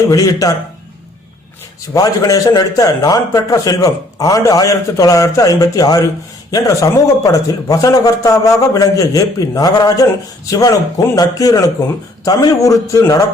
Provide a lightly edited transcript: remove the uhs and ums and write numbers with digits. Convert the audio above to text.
வெளியிட்டார். சிவாஜி கணேசன் நடித்த நான் பெற்ற செல்வம் ஆண்டு 1956 என்ற சமூக படத்தில் வசனகர்த்தாவாக விளங்கிய ஏ.பி. நாகராஜன் சிவனுக்கும் நக்கீரனுக்கும் தமிழ் குறித்து.